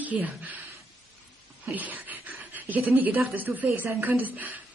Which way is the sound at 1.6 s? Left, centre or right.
Right.